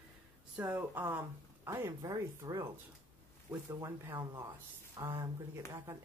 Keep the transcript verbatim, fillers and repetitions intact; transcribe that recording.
So, um, I am very thrilled with the one pound loss. I'm gonna get back on.